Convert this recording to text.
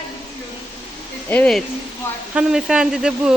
Evet. Hanımefendi de bu.